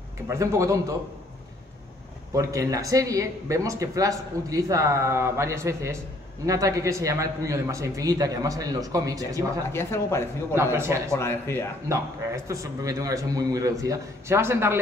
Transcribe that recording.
Que parece un poco tonto, porque en la serie vemos que Flash utiliza varias veces un ataque que se llama el puño de masa infinita, que además sale en los cómics. Y aquí hace algo parecido con la energía. No, pero esto es simplemente una versión muy muy reducida. Se basa en darle